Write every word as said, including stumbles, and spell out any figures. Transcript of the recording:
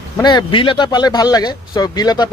মানে বিল এটা পালে ভাল লাগে। চ' বিল এটা।